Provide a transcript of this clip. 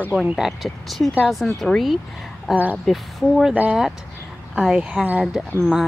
Going back to 2003. Before that, I had my